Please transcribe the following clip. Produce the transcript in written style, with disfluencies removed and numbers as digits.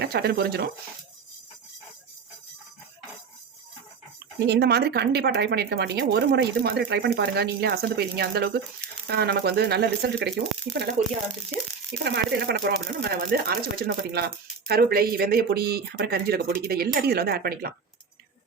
சட்டுன்னு பொரிஞ்சிடும். நீங்கள் இந்த மாதிரி கண்டிப்பாக ட்ரை பண்ணியிருக்க மாட்டீங்க. ஒரு முறை இது மாதிரி ட்ரை பண்ணி பாருங்க, நீங்களே அசந்து போயிருவீங்க. அந்த அளவுக்கு நமக்கு வந்து நல்ல ரிசல்ட் கிடைக்கும். இப்போ நல்லா பொரிய ஆரம்பிச்சிருச்சு. இப்போ நம்ம அடுத்து என்ன பண்ண போகிறோம் அப்படின்னா, நம்ம வந்து அரைச்சி வச்சிருந்தோம் பார்த்தீங்களா, கருவேப்பிலை, வெந்தய பொடி, அப்புறம் கரிஞ்சீரக பொடி, இதை எல்லாத்தையும் இதில் வந்து ஆட் பண்ணிக்கலாம்.